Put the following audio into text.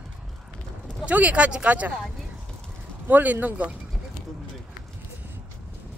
저기까지 가자. 멀리 있는 거.